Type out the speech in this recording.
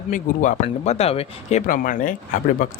ગુરુ આપણને બતાવે એ પ્રમાણે આપણે ભક્તિ.